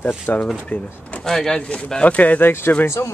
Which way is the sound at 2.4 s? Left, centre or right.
Left.